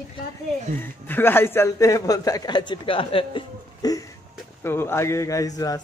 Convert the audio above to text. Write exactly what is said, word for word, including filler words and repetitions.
तो गाइस चलते हैं, बोलता क्या चिटका है। तो आगे गाइस।